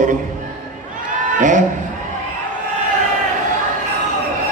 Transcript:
ಅವರು.